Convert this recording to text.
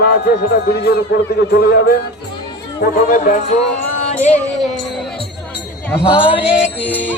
আছে সেটা ব্রিজের উপর দিকে চলে যাবে। প্রথমে ব্যঞ্জন। হরে।